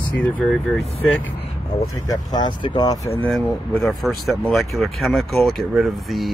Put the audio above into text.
See, they're very, very thick. We'll take that plastic off, and then with our FirstStep molecular chemical, get rid of the